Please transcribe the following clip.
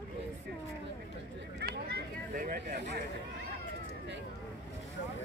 Stay right there. Be right there.